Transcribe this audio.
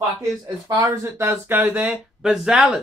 Fuckers, as far as it does go there, Bazalas.